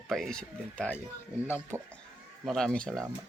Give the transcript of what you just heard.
Paisip din tayo. Yun lang po. Maraming salamat.